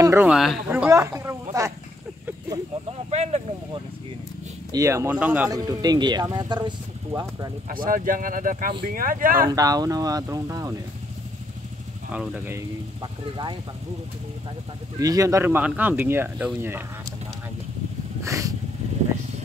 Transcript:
Rumah. Montong mah pendek dong pohon segini. Iya, montong nggak begitu tinggi ya. 3 meter wis buah berani buah. Asal jangan ada kambing aja. 2 tahun apa 3 tahun ya. Kalau udah kayak gini. Pakri kae bambu kudu tancep-tancep. Iya, ntar dimakan kambing ya daunnya ya. Ah, tenang aja. Beres.